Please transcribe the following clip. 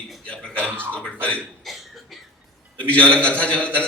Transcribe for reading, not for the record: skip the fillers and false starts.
या प्रकारे मी चित्रपट करेन. तर मी ज्यावेळेला कथा ज्यावेळेला त्यांना